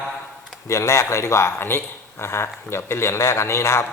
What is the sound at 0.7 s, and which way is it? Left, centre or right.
Speech, left.